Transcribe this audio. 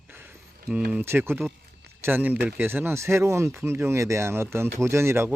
제 구독자님들께서는 새로운 품종에 대한 어떤 도전이라고